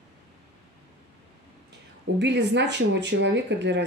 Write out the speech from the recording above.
Убили значимого человека для